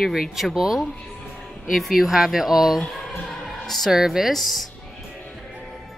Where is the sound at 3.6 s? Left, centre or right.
Centre.